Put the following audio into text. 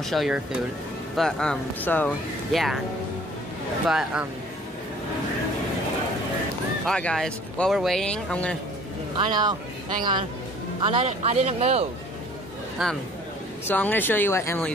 Show your food. But, so, yeah. But, alright guys, while we're waiting, I'm gonna, I know, hang on. I didn't move. So I'm gonna show you what Emily